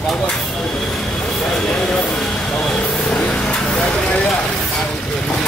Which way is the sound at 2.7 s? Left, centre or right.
Left.